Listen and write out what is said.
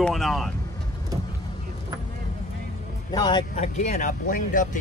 Going on? Now, again, I blinged up the